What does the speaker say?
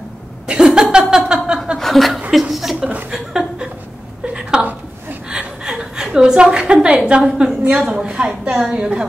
好搞笑。好，我是要看戴眼罩。你要怎么看？戴上去就看。